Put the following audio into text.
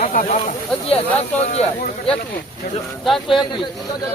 11, 411, 21, 421.